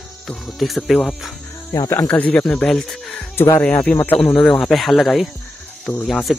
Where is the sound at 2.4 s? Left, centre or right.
Centre.